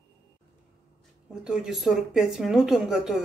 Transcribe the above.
В итоге 45 минут он готовился.